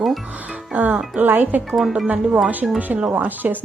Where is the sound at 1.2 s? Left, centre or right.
Right.